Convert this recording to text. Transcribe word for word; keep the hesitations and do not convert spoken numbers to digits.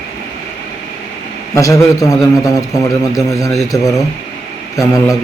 আশা করি তোমাদের মতামত কমেন্টের মাধ্যমে জানিয়ে যেতে পারো কেমন লাগলো।